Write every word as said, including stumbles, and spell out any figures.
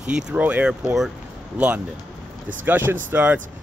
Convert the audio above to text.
Heathrow Airport, London. Discussion starts.